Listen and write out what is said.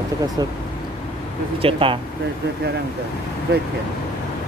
这个是比较大，最漂亮的，最甜。